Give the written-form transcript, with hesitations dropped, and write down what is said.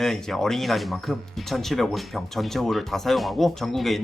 이제 어린이날인 만큼 2750평 전체 홀을 다 사용하고 전국에 있는